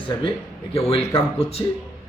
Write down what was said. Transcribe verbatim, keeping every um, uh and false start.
হিসাবে একে welcome করছি।